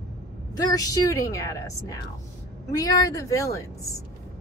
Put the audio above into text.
They're shooting at us now. We are the villains.